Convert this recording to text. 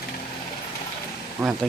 Ayan, thank